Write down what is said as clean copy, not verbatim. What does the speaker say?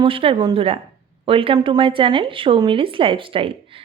নমস্কার বন্ধুরা, welcome to my channel Soumili's lifestyle.